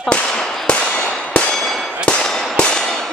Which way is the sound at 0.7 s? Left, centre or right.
Left.